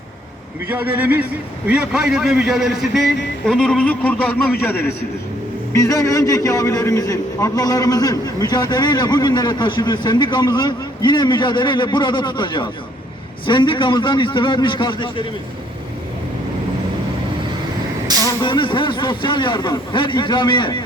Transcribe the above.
Mücadelemiz üye kaydetme mücadelesi değil, onurumuzu kurtarma mücadelesidir. Bizden önceki abilerimizin, ablalarımızın mücadeleyle bugünlere taşıdığı sendikamızı yine mücadeleyle burada tutacağız. Sendikamızdan istifa etmiş kardeşlerimiz, aldığınız her sosyal yardım, her ikramiye,